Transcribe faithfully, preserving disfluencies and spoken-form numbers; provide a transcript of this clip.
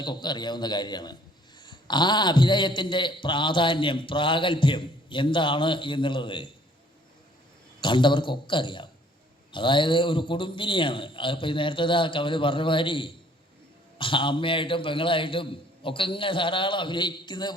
ഒക്കെ അറിയാവുന്ന കാര്യമാണ്. ആ അഭിനയത്തിന്റെ പ്രാധാന്യം, പ്രാഗൽഭ്യം എന്താണ് എന്നുള്ളത് കണ്ടവർക്കൊക്കെ അറിയാം. അതായത് ഒരു കുടുംബിനിയാണ്. അതിപ്പോൾ നേരത്തെ ആ കവല് പറഞ്ഞ മാതിരി അമ്മയായിട്ടും പെങ്ങളായിട്ടും ഒക്കെ ഇങ്ങനെ ധാരാളം അഭിനയിക്കുന്ന.